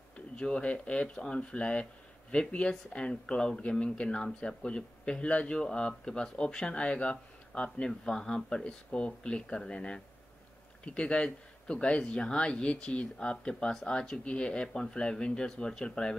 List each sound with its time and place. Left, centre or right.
0.4 s speech: left